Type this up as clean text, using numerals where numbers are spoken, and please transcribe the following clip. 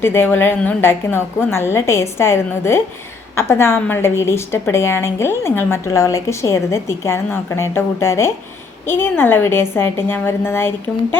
ഇതേപോലെ ഒന്ന് ഉണ്ടാക്കി നോക്കൂ, നല്ല ടേസ്റ്റായിരുന്നു ഇത്. അപ്പോൾ നമ്മളുടെ വീഡിയോ ഇഷ്ടപ്പെടുകയാണെങ്കിൽ നിങ്ങൾ മറ്റുള്ളവരിലേക്ക് ഷെയർ ചെയ്ത് എത്തിക്കാനും നോക്കണേ കേട്ടോ കൂട്ടുകാരെ. ഇനിയും നല്ല വീഡിയോസായിട്ട് ഞാൻ വരുന്നതായിരിക്കും.